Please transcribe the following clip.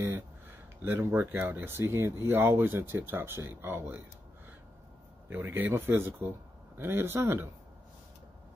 In, let him work out, and see he always in tip-top shape, always. They would have gave him a physical, and they'd have signed him.